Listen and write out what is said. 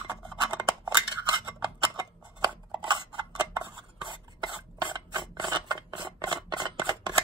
(no speech)